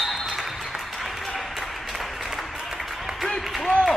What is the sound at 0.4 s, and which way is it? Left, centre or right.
Applause, centre.